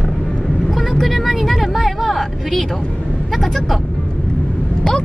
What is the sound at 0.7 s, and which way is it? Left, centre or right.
Vehicle, centre.